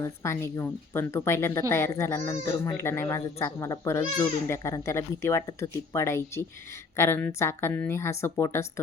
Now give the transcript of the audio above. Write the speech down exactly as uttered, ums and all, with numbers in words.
पाणी घेऊन. पण तो पहिल्यांदा तयार झाला, नंतर म्हटला नाही, माझं चाक मला परत जोडून द्या, कारण त्याला भीती वाटत होती पडायची, कारण चाकांनी हा सपोर्ट असतो.